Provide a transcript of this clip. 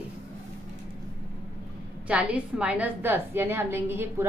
40 minus 10 यानी हम लेंगे ये पूरा।